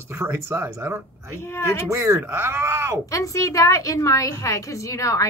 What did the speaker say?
the right size. It's weird. I don't know. And see that in my head, because, you know, I